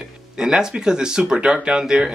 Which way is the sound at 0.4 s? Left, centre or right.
Centre.